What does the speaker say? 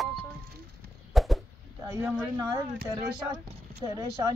یه موری ناره تریشا.